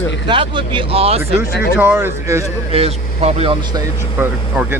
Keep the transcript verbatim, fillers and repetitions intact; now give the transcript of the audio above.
That would be awesome. The acoustic guitar is, is, is probably on the stage, but or getting.